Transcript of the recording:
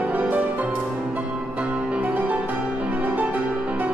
(no speech)